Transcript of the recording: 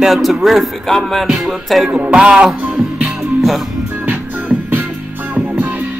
Damn terrific. I might as well take a bow.